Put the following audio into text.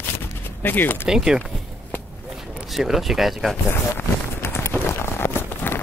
Thank you. Thank you. Let's see what else you guys got there.